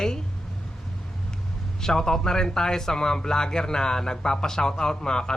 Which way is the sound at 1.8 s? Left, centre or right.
Centre.